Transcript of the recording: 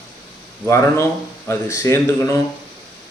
வரணும், அது சேர்ந்துக்கணும்.